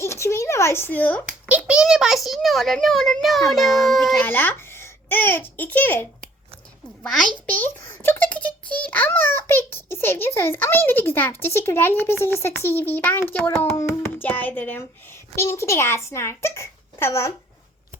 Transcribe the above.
İlk kiminle başlayalım? İlk benimle başlayın, ne olur ne olur ne olur. Tamam, pekala. 3, 2, 1. Vay be. Çok da küçük değil ama pek sevdiğim söz. Ama yine de güzelmiş. Teşekkürler LPS Lisa TV. Ben gidiyorum. Rica ederim. Benimki de gelsin artık. Tamam.